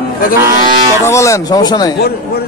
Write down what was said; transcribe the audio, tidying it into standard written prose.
কথা বলেন, সমস্যা নাই।